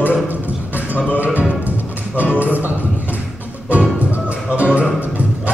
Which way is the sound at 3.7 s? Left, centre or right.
Right.